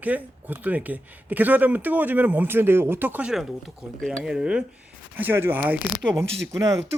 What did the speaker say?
이렇게, 고속도는 이렇게. 근데 계속 하다 보면 뜨거워지면 멈추는데 auto cut이라고 합니다. Auto cut. 그러니까 양해를 하셔가지고 아, 이렇게 속도가 멈출 수 있구나.